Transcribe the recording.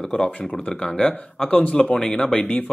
ஒரு ஆப்ஷன் கொடுத்துருக்காங்க. அக்கௌண்ட்ஸில் போனீங்கன்னா பை டிஃபால்ட்.